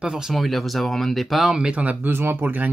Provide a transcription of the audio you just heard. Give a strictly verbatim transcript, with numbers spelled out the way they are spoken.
Pas forcément envie de les avoir en main de départ, mais t'en as besoin pour le grind.